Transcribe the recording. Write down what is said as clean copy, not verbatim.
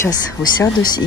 Сейчас усядусь.